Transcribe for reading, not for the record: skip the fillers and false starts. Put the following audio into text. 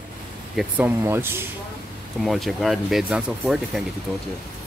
Get some mulch to mulch your garden beds and so forth. You can get it out here.